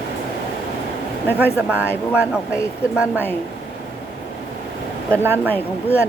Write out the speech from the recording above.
ไม่ค่อยสบายเมื่อวานออกไปขึ้นบ้านใหม่ เปิดร้านใหม่ของเพื่อน